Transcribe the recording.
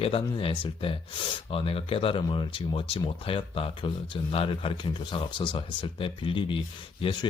깨닫느냐 했을 때 내가 깨달음을 지금 얻지 못하였다. 나를 가리키는 교사가 없어서 했을 때 빌립이 예수의